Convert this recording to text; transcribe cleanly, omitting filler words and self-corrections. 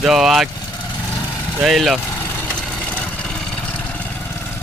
જો આ જોઈ લો.